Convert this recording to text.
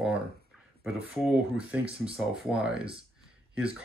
Far, but a fool who thinks himself wise, he is.